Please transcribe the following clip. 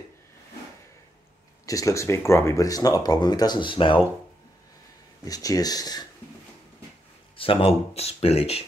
Just looks a bit grubby, but it's not a problem. It doesn't smell. It's just some old spillage.